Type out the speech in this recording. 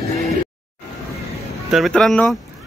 तर मित्रांनो.